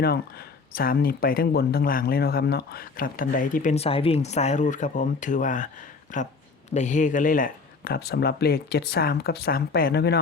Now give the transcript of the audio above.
น้อง 3 นี่ไปทั้งบนทั้งล่างเลยเนาะครับเนาะครับท่านใดที่เป็นสายวิ่งสายรูดครับผมถือว่าครับได้เฮกันเลยแหละครับสำหรับเลข 73 กับ 38นะพี่น้อง